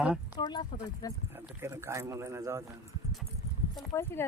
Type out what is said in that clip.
तोडला असता तो इथं. आता त्याला काय म्हणलं ना, जाऊ द्या. त्याला पैसे द्या.